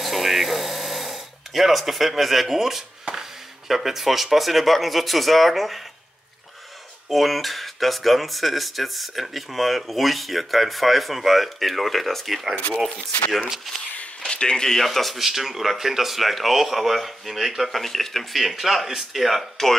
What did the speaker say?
Zu regeln. Ja, das gefällt mir sehr gut. Ich habe jetzt voll Spaß in den Backen sozusagen. Und das Ganze ist jetzt endlich mal ruhig hier. Kein Pfeifen, weil, ey Leute, das geht einem so auf den Zwirn. Ich denke, ihr habt das bestimmt oder kennt das vielleicht auch, aber den Regler kann ich echt empfehlen. Klar ist er teuer.